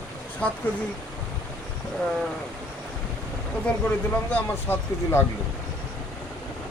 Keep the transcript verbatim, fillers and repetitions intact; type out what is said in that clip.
সাত কেজি ওজন করে দিলাম যে আমার সাত কেজি লাগলো।